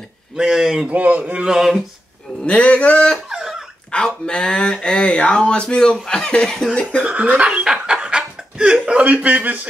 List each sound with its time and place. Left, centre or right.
0.4 s a man's voice: centre
0.8 s a man's voice: right
1.4 s a man's voice: centre
2.4 s speech: left
3.3 s dog: centre
3.9 s speech: centre
7.1 s a man's voice: right
7.4 s speech: centre